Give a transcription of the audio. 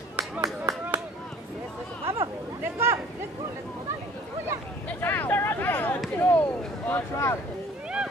Vamos, let's go, let's go, let's go, dale. Tuya.